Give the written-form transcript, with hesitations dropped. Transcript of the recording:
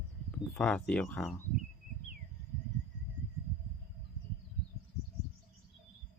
เป็นฝ้าสีขาว